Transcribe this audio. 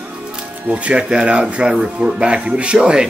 We'll check that out and try to report back to you. But a show, hey.